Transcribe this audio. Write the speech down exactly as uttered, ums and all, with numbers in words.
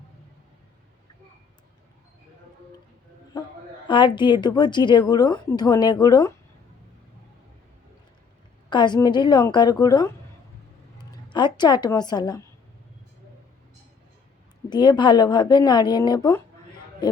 আর দিয়ে দেবো জিরে গুঁড়ো, ধনে গুঁড়ো, কাশ্মীরি লঙ্কার গুঁড়ো আর চাট মশলা। দিয়ে ভালোভাবে নাড়িয়ে নেব।